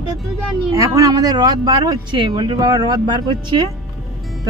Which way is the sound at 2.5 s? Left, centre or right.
Right.